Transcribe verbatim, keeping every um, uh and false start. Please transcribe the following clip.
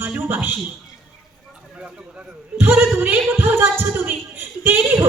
ভালোবাসি। ধরো দূরে কোথাও যাচ্ছ তুমি, দেরি।